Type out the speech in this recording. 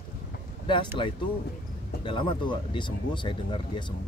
Udah setelah itu udah lama tuh dia sembuh, saya dengar dia sembuh.